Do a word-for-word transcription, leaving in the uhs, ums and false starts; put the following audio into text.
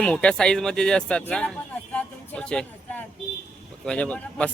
मोठ्या साईजमध्ये जे असतात ना. पण असतात, दोनशेला ओके. पण असतात. म्हणजे मस्त.